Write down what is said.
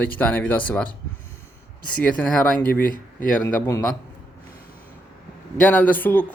İki tane vidası var. Bisikletin herhangi bir yerinde bulunan. Genelde suluk.